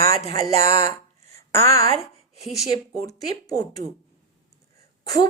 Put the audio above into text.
ঢালা আর হিসেব করতে পটু। খুব।